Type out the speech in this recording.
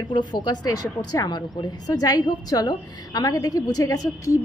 পুরো ফোকাসটা এসে পড়ছে আমার উপরে। সো যাই হোক, চলো, আমাকে দেখে বুঝে গেছো কি।